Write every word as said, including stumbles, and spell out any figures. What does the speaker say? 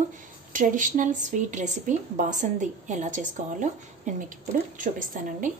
Traditional sweet recipe basundi ఎలా చేసుకోవాలో నేను మీకు ఇప్పుడు చూపిస్తానండి.